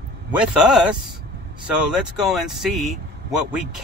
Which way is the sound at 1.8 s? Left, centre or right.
Centre.